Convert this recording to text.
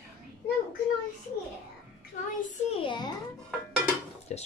No, can I see it? Can I see it? Just.